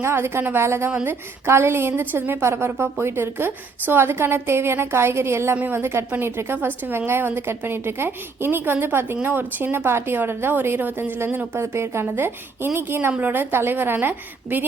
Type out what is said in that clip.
அதுக்கான வேலை தான் வந்து காலையில் எழுந்திரிச்சதுமே பரபரப்பாக போயிட்டு இருக்குது. ஸோ அதுக்கான தேவையான காய்கறி எல்லாமே வந்து கட் பண்ணிகிட்ருக்கேன். ஃபஸ்ட்டு வெங்காயம் வந்து கட் பண்ணிகிட்ருக்கேன். இன்றைக்கி வந்து பார்த்திங்கன்னா ஒரு சின்ன பார்ட்டி ஆர்டர் தான், ஒரு 25லேருந்து 30 பேருக்கானது. இன்றைக்கி நம்மளோட தலைவரான பிரியாணி.